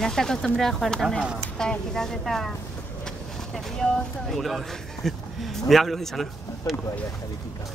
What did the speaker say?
No está acostumbrado a jugar torneos. Quizás está nervioso. Una hora. Me hablo, ya no. No estoy todavía calificado.